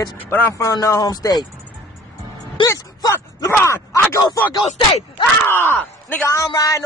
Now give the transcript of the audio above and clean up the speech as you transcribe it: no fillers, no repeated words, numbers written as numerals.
But I'm from the home state. Bitch, fuck LeBron. I go fuck go state. Ah! Nigga, I'm riding.